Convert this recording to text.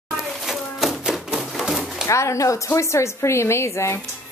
I don't know, Toy Story is pretty amazing.